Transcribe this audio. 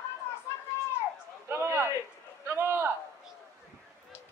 Otra más, otra más.